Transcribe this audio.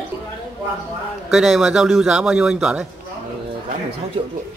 Cây này mà giao lưu giá bao nhiêu anh Toản đây? Giá 16 triệu thôi.